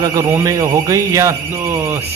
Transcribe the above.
अगर रूम में हो गई या।